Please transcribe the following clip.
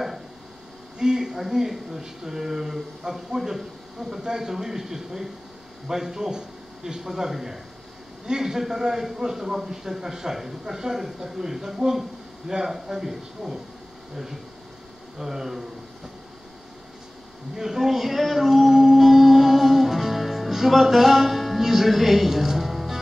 И они, значит, отходят, ну, пытаются вывести своих бойцов из-под огня. Их запирают просто в обычной кошаре. Ну, кошара — это такой загон для овец. Ну, значит, внизу... Карьеру живота не жалея.